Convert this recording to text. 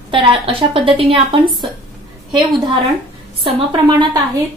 तर अशा पद्धतीने आपण हे उदाहरण समप्रमाणात आहे.